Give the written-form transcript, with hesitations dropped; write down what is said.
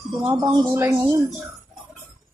Bumaba ang gulay ngayon.